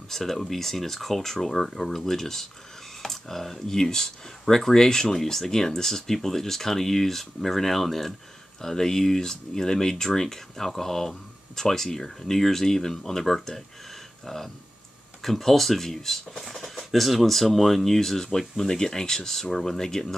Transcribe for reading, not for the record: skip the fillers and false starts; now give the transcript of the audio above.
So that would be seen as cultural or religious use. Recreational use. Again, this is people that just kind of use every now and then. They use, they may drink alcohol twice a year, New Year's Eve and on their birthday. Compulsive use. This is when someone uses, like when they get anxious or when they get in